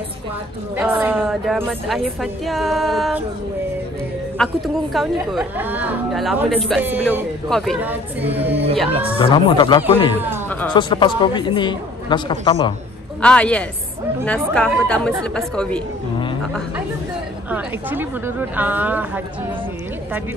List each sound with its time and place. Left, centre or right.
0.7 s a woman's voice: centre
4.4 s a woman's voice: centre
9.2 s a woman's voice: centre
13.2 s a woman's voice: centre
17.5 s speech: centre